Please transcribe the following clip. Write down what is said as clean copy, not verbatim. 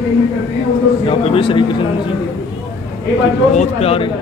यहाँ पे भी श्री कृष्ण जी की बहुत प्यारे।